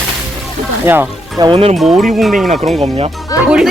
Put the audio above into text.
야, 오늘은 뭐 오리궁뎅이나 그런 거 없냐?